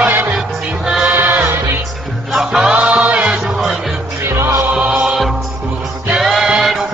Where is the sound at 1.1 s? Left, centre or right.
Right.